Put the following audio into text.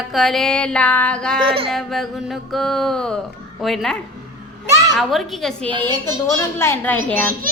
कले लागान बघू नको, होय ना? आवर की कशी आहे, एक दोनच लाईन राहिल्या.